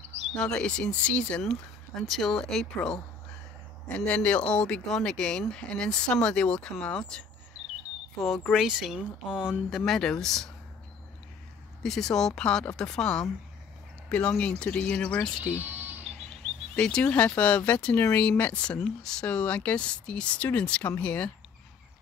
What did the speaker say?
Now that it's in season until April, and then they'll all be gone again, and in summer they will come out for grazing on the meadows. This is all part of the farm belonging to the university. They do have a veterinary medicine, so I guess the students come here.